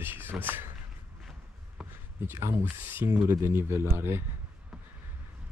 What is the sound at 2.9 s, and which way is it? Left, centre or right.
Speech, right.